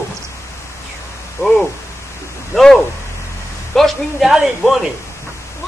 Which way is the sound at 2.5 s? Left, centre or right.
Centre.